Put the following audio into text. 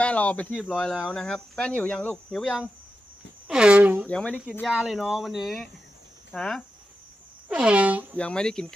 ป้รอไปที่เรียบร้อยแล้วนะครับ แป้นหิวยังลูกหิวยัง ยังไม่ได้กินหญ้าเลยเนาะวันนี้ ฮะ ยังไม่ได้กิน